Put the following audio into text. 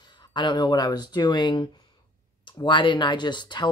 I don't know what I was doing. Why didn't I just tell